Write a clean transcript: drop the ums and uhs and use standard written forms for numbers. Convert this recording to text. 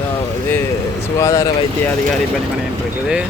அதாவது சுகாதார வைத்திய அதிகாரி பணிமனை இருக்குது.